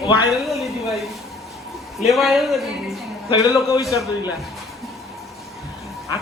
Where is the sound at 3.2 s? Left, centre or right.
Centre.